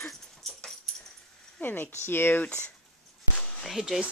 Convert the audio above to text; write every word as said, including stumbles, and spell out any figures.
Isn't it cute? Hey, Jason.